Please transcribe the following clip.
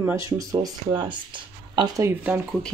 Mushroom sauce last after you've done cooking.